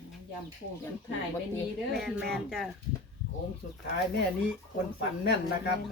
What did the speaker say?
ย้ำโค้งสุดท้ายแม่นีเด้อ แม่นแม่นจ้ะ โค้งสุดท้ายแม่นี้คนฝันแม่นนะครับ